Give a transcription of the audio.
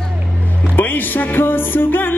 वैशाखको सुगन्ध।